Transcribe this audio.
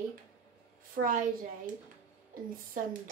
Friday and Sunday.